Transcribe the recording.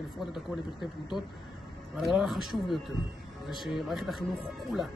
לפרוט את הכל לפרטי פרוטות. אבל הדבר החשוב ביותר זה שמערכת החינוך כולה.